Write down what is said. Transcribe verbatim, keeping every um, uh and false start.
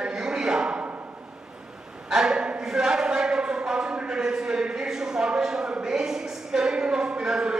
And urea. And if you add five drops of concentrated H C L, it leads to formation of a basic skeleton of quinazoline.